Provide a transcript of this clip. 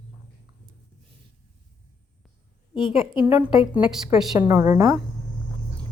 ಈಗ ಇನ್ನೊಂದು type next question ನೋಡೋಣ.